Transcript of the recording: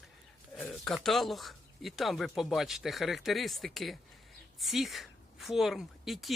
Каталог, і там ви побачите характеристики цих форм і ті.